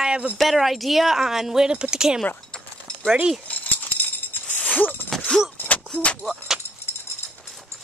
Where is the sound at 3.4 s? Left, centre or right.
Left.